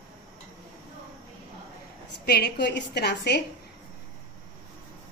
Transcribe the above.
इस पेड़े को इस तरह से।